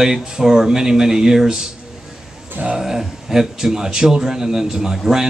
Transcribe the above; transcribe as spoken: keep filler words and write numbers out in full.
For many, many years, uh, had to my children and then to my grand.